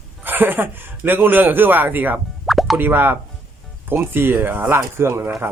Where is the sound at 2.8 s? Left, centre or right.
Right.